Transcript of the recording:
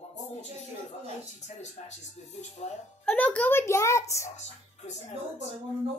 Won 43 of 80 tennis matches with which player? I'm not going yet. Chris Evert.